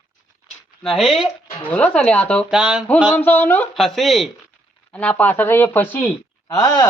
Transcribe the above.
નહીં. બોલો ચાલે આ તો. તાન. હું નામ છે આનું? હસી. અને આ પાછળ એ ફસી. હા.